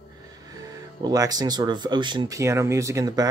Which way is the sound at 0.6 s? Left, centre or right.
Centre.